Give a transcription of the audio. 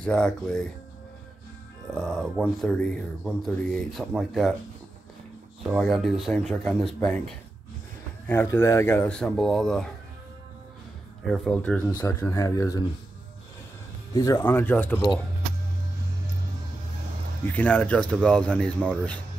Exactly 130 or 138, something like that. So I gotta do the same check on this bank. After that, I gotta assemble all the air filters and such and have yous, and these are unadjustable. You cannot adjust the valves on these motors.